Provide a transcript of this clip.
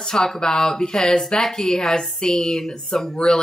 Talk about, because Becky has seen some really